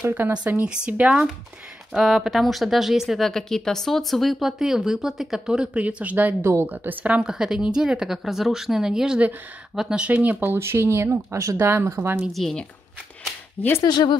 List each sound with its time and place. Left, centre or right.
0.7 s speech: centre
6.4 s speech: right
12.3 s speech: centre
13.6 s speech: left
13.8 s speech: left